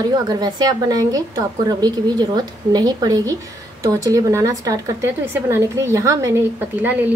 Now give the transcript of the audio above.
रही हूँ। अगर वैसे आप बनाएंगे तो आपको रबड़ी की भी ज़रूरत नहीं पड़ेगी। तो चलिए बनाना स्टार्ट करते हैं। तो इसे बनाने के लिए यहाँ मैंने एक पतीला ले लिया।